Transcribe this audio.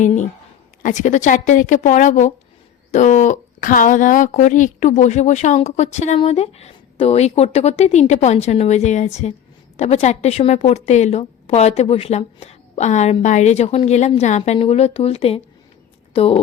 হয়নি। আজকে তো 4টে থেকে পড়াবো, তো খাওয়া দাওয়া করে একটু বসে বসে অঙ্ক করছিলাম ওদের। তো এই করতে করতেই 3:55 বেজে গেছে। তারপর 4টের সময় পড়তে এলো, পড়াতে বসলাম। আর বাইরে যখন গেলাম জামা প্যান্টগুলো তুলতে, তো।